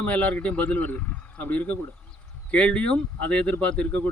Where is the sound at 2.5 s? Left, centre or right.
Left.